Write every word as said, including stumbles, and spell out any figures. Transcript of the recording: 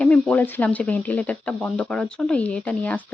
আমি বলেছিলাম যে ভেন্টিলেটরটা বন্ধ করার জন্য ইয়েটা নিয়ে আসতে।